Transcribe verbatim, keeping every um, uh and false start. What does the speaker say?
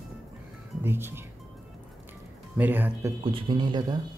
देखिए मेरे हाथ पे कुछ भी नहीं लगा।